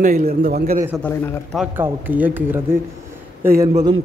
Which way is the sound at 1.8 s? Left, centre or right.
Centre.